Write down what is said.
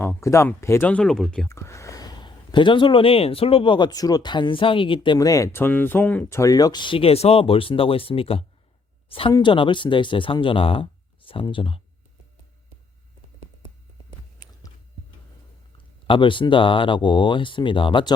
그 다음 배전선로 볼게요. 배전선로는 선로부하가 주로 단상이기 때문에 전송 전력식에서 뭘 쓴다고 했습니까? 상전압을 쓴다 했어요. 상전압. 상전압. 압을 쓴다라고 했습니다. 맞죠?